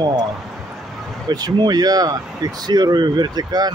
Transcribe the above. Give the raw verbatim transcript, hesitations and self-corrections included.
Почему я фиксирую вертикально?